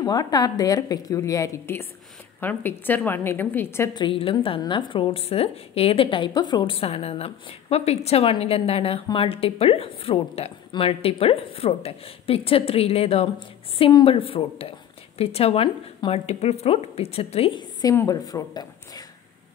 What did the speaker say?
What are their peculiarities? അപ്പം picture വണ്ണിലും picture ത്രീയിലും തന്ന fruits ഏത് ടൈപ്പ് ഫ്രൂട്ട്സ് ആണെന്ന്. അപ്പോൾ പിക്ചർ വണ്ണിൽ എന്താണ്? Multiple fruit, multiple fruit. Picture ത്രീയിലേതോ? Simple fruit. Picture 1 multiple fruit, picture 3 simple fruit.